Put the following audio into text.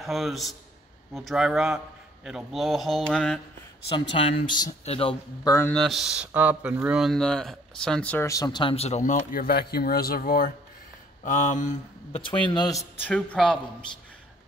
Hose will dry rot, it'll blow a hole in it. Sometimes it'll burn this up and ruin the sensor. Sometimes it'll melt your vacuum reservoir. Between those two problems,